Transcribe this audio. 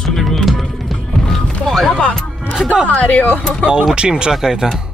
Opa, Dario! Ovu čim čekajte.